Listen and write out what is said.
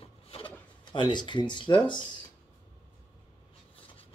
Eines Künstlers.